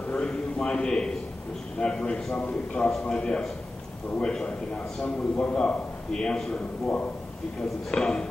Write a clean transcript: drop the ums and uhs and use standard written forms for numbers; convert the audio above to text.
Very few of my days which do not bring something across my desk for which I cannot simply look up the answer in a book because it's done.